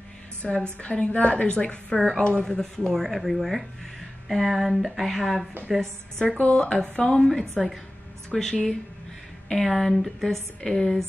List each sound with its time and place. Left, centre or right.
0.4 s a woman's voice: centre
2.0 s speech: centre
2.2 s a woman's voice: centre
6.2 s a woman's voice: left
6.6 s a woman's voice: centre